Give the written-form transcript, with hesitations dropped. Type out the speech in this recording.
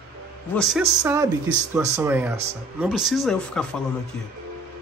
Você sabe que situação é essa. Não precisa eu ficar falando aqui.